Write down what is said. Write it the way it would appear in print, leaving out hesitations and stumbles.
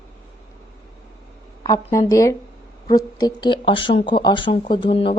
আপনাদের প্রত্যেককে অসংখ্য অসংখ্য ধন্যবাদ।